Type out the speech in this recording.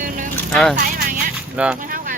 หนึ่ง ไซส์มาอย่างเงี้ย เหรอ ไม่เท่ากัน